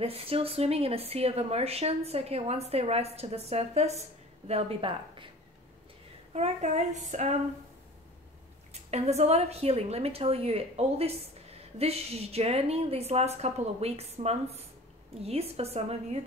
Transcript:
They're still swimming in a sea of emotions. Okay, once they rise to the surface, they'll be back. All right, guys. And there's a lot of healing. Let me tell you, all this journey, these last couple of weeks, months, years for some of you,